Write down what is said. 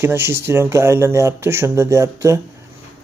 Шестерёнка aylanyapti. Shunda deyapti.